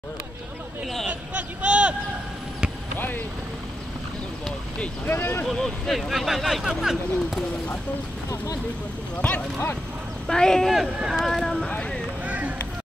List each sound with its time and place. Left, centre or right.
1.0 s a sound: right
5.0 s speech: left
5.5 s speech: centre
9.2 s speech: left
10.2 s speech: centre
12.3 s vehicle: right